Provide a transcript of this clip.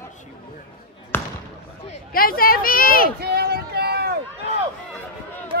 Go, Sophie! Taylor, go!